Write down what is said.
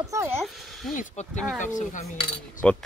Co jest? Nic, pod tymi kapsułkami nie ma nic. Pod